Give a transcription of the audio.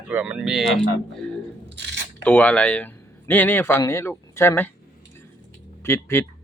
เผื่อมันมี ตัวอะไร นี่ฝั่งนี้ลูกใช่ไหม ผิดผิด